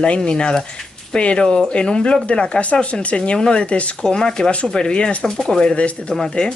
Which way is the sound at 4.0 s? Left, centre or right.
Centre.